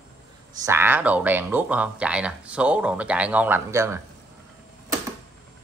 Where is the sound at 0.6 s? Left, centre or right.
Centre.